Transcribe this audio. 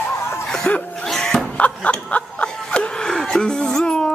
This is so